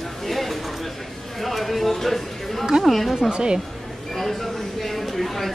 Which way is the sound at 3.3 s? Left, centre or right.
Right.